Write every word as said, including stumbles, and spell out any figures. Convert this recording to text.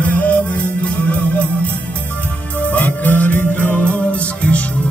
Makar i kroz kišu.